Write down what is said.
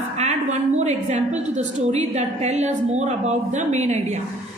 Add one more example to the story that tell us more about the main idea.